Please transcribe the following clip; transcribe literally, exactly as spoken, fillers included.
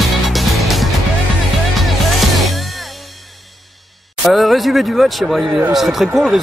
Euh, résumé du match, il serait très court le résumé.